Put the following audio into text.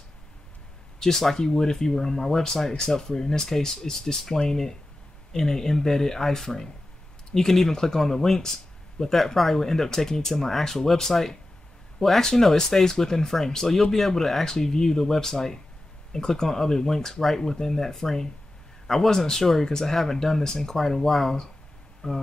Just like you would if you were on my website, except for in this case, it's displaying it in an embedded iframe. You can even click on the links, but that probably would end up taking you to my actual website. Well, actually, no, it stays within frame. So you'll be able to actually view the website and click on other links right within that frame. I wasn't sure because I haven't done this in quite a while.